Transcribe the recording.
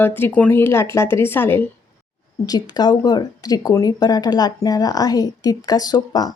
त्रिकोणीही लाटला तरी चालेल. जितका अवघड त्रिकोणी पराठा लाटण्याला आहे तितकाच सोपा.